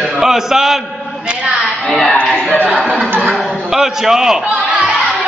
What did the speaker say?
23。没来。没来。29。